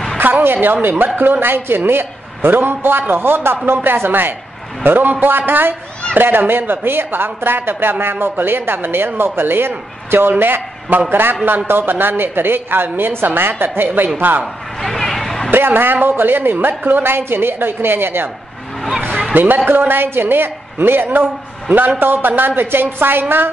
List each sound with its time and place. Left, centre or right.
0.2 s speech: right
10.4 s speech: right
14.4 s a sound: centre
15.5 s speech: right
18.9 s a sound: right
19.3 s a man's voice: right
22.6 s speech: right